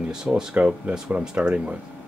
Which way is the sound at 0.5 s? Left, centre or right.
Right.